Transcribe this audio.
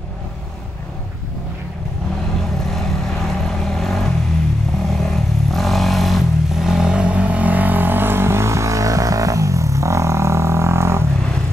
(no speech)